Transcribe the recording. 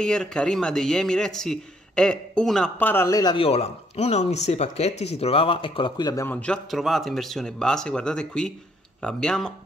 Karim Adeyemi, ragazzi, è una parallela viola, una ogni 6 pacchetti si trovava, eccola qui, l'abbiamo già trovata in versione base, guardate qui, l'abbiamo.